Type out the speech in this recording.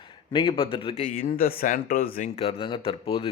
நீங்கள் பார்த்துட்டு இருக்க இந்த சாண்ட்ரோ ஜிங் கார் தாங்க தற்போது.